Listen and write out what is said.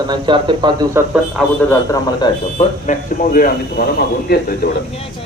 नाही, 4 ते 5 दिवसात पण अगोदर झालं तर आम्हाला काय अडचण, पण मॅक्सिमम वेळ आम्ही तुम्हाला मागवून घेतोय तेवढं.